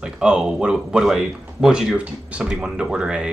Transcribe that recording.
Like, oh, what would you do if somebody wanted to order a